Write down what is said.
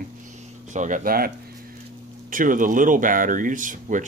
So I got that. Two of the little batteries, which